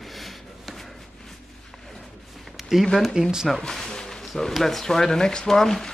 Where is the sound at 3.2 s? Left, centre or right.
Right.